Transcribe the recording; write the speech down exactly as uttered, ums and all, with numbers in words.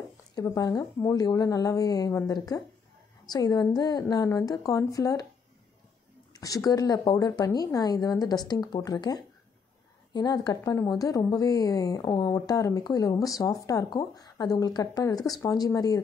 இப்போ பாருங்கள், மோல்டு எவ்வளோ நல்லாவே வந்திருக்கு. ஸோ இது வந்து நான் வந்து கார்ன்ஃப்ளவர் சுகரில் பவுடர் பண்ணி நான் இதை வந்து டஸ்டிங் போட்டிருக்கேன். ஏன்னா அது கட் பண்ணும்போது ரொம்பவே ஒட்ட ஆரம்பிக்கும், இல்லை ரொம்ப சாஃப்டாக இருக்கும். அது உங்களுக்கு கட் பண்ணுறதுக்கு ஸ்பாஞ்சி மாதிரி.